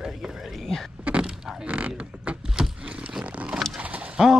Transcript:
Ready, get ready. All right. Oh.